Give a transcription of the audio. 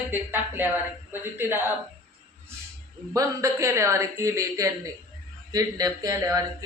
टाकल्यावर, म्हणजे तिला बंद केल्यावर केली त्यांनी, किडनॅप केल्यावर.